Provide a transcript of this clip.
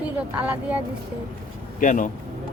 তালা দিয়া দিছে। কেন?